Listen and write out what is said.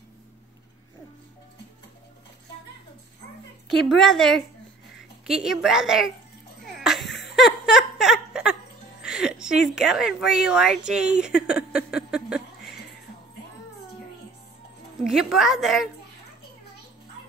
Get brother. Get your brother. She's coming for you, Archie. Get brother.